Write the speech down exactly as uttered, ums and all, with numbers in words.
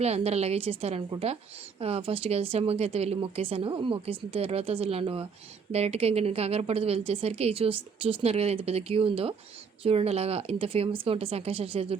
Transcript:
అందరూ అలాగే చేస్తారనుకుంటా. ఫస్ట్ గజస్తంభంకి అయితే వెళ్ళి మొక్కేశాను. మొక్కేసిన తర్వాత అసలు నన్ను డైరెక్ట్గా ఇంకా నేను కంగారు పడుతూ వెళ్ళేసరికి చూ చూస్తున్నారు కదా ఎంత పెద్ద క్యూ ఉందో చూడండి. అలాగా ఇంత ఫేమస్గా ఉంటుంది సంకష్టహర చతుర్థి.